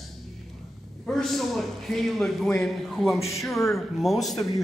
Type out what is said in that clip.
Ursula K. Le Guin, who I'm sure most of you